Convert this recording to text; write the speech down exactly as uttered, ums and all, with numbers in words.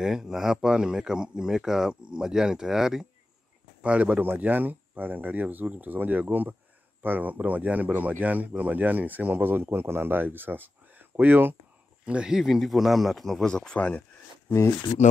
Eh, na hapa nimeweka nimeweka majani tayari, pale bado majani pale, angalia vizuri mtazamaji wa Gomba, pale bado majani, bado majani, bado majani. Ni sehemu ambazo nilikuwa niko naandaa hivi sasa. Kwa hiyo na hivi ndivyo namna tunavyoweza kufanya ni na.